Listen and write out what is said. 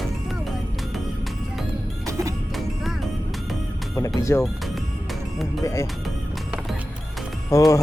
Apa nak hijau? Ambil ayah. Oh.